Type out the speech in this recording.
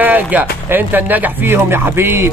انت الناجح فيهم يا حبيبي.